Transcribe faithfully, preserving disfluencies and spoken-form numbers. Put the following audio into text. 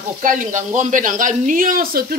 Kokalinga ngombe na nga nyonso tu.